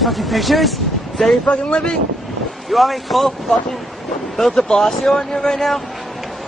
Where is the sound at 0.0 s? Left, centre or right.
Centre.